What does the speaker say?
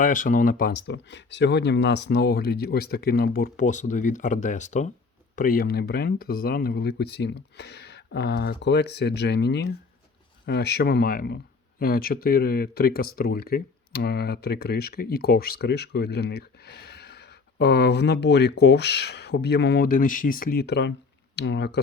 Вітаю, шановне панство. Сьогодні в нас на огляді ось такий набор посуду від Ardesto. Приємний бренд за невелику ціну. Колекція Gemini. Що ми маємо? 4, 3 каструльки, 3 кришки і ковш з кришкою для них. В наборі ковш об'ємом 1,6 літра.